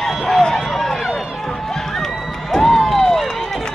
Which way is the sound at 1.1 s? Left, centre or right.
Centre.